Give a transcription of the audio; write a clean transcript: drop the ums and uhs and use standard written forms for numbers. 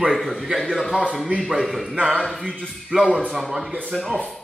Breakers, you get yellow cards for knee breakers. Now, if you just blow on someone, you get sent off.